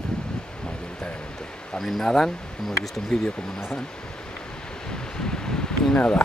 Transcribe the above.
Mayoritariamente. También nadan, hemos visto un vídeo como nadan. Y nada.